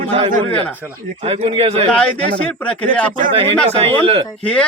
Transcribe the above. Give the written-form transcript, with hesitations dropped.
ऐकून घ्या. ऐकून घ्या साहेब. कायदेशीर प्रक्रिया आपण आता ह्यांनी पूर्ण करून सांगितलं. हे.